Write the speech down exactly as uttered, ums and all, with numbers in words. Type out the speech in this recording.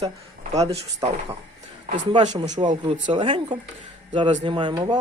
Вкладиш вставка. Тобто ми бачимо, що вал крутиться легенько. Зараз знімаємо вал.